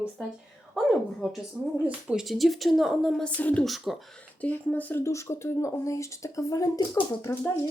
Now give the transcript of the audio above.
Stać. One urocze są, w ogóle spójrzcie, dziewczyna, ona ma serduszko. To jak ma serduszko, to no ona jeszcze taka walentynkowa, prawda? Jest?